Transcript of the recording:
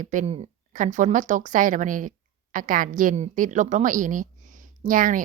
เป็นคันฝนมาตกใส่แล้วบัดนี้อากาศเย็นติดลบลงมาอีกนี่ ย่างนี่